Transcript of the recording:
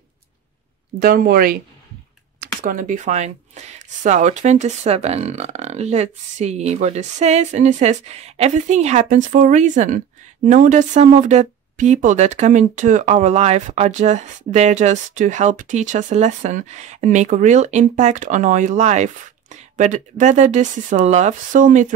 Don't worry, it's gonna be fine. So 27, let's see what it says. And it says, everything happens for a reason. Know that some of the people that come into our life are just there just to help teach us a lesson and make a real impact on our life. But whether this is a love, soulmate